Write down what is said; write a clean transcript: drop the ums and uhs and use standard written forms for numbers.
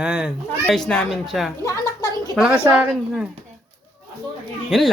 Yan. Guys namin siya. Inaanak na rin kita. Malakas sa akin. Yun lang.